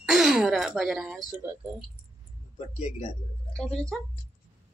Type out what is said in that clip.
बज रहा है सुबह का। पट्टिया गिरा दिया। क्या बजे था?